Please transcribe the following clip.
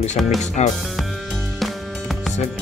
Tulisan mix out. Set.